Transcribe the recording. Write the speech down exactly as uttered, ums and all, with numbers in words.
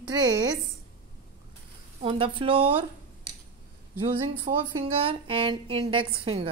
Trace on the floor using forefinger and index finger.